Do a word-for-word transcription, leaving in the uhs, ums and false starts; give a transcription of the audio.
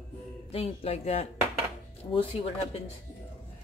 Things like that. We'll see what happens.